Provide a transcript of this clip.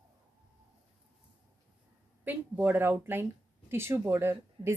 Pink border outline, tissue border.